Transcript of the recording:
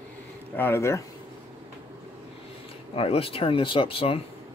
Out of there. All right, let's turn this up some.